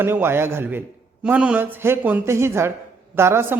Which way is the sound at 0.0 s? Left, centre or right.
Centre.